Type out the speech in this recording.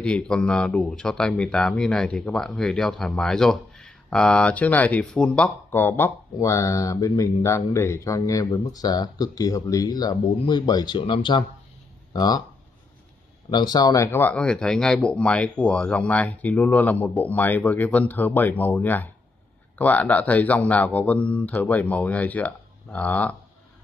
Thì còn đủ cho tay 18 như này thì các bạn có thể đeo thoải mái rồi. Chiếc này thì full box, có box và bên mình đang để cho anh em với mức giá cực kỳ hợp lý là 47 triệu 500. Đó. Đằng sau này các bạn có thể thấy ngay bộ máy của dòng này thì luôn luôn là một bộ máy với cái vân thớ 7 màu như này. Các bạn đã thấy dòng nào có vân thớ 7 màu như này chưa ạ? Đó.